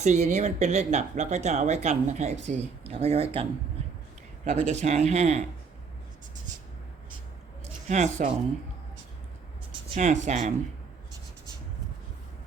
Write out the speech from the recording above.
4นี้มันเป็นเลขดับเราก็จะเอาไว้กันนะคะ FC เราก็จะไว้กัน เราก็จะใช้5 5 2 5 3